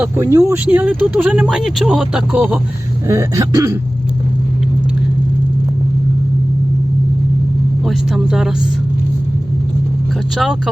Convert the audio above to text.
Конюшні, але тут уже нема нічого такого. Ось там зараз качалка.